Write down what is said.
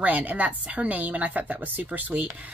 Wren, and that's her name, and I thought that was super sweet.